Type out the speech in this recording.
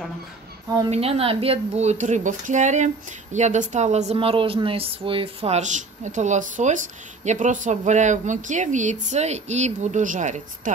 А у меня на обед будет рыба в кляре. Я достала замороженный свой фарш. Это лосось. Я просто обваляю в муке, в яйце и буду жарить.